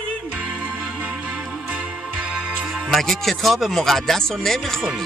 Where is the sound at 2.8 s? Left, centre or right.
Centre.